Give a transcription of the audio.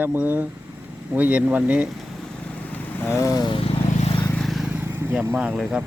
มื้อเย็นวันนี้ เออ เยี่ยมมากเลยครับ